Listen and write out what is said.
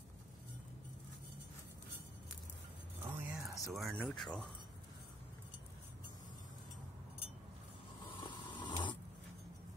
Oh yeah, so we're in neutral.